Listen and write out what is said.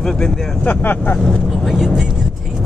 Never been there. Oh, are you videotaping?